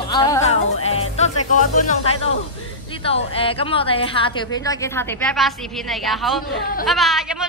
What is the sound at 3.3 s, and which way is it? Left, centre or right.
Music, centre.